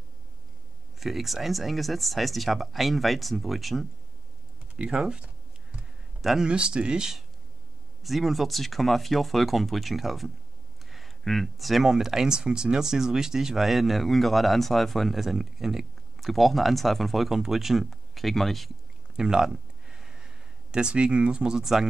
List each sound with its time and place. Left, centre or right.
0.9 s speech: centre
4.7 s computer keyboard: centre
6.4 s speech: centre
19.1 s a sound: centre